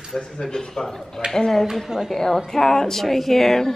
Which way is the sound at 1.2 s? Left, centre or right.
Right.